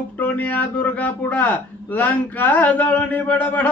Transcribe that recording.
उपटोनिया दुर्गा पुडा लंका जळणी बडबड.